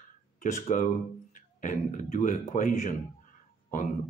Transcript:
Just go and do an equation on